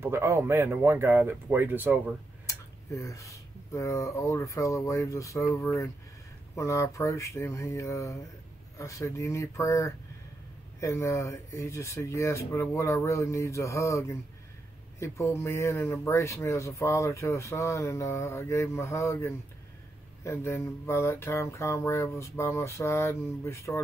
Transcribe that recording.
That, oh man, the one guy that waved us over. Yes, the older fellow waved us over, and when I approached him, I said, "Do you need prayer?" And he just said, "Yes, but what I really need is a hug." And he pulled me in and embraced me as a father to a son, and I gave him a hug, and then by that time, Comrade was by my side, and we started.